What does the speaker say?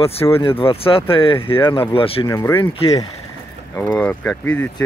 Вот сегодня 20-е, я на блошином рынке. Вот, как видите,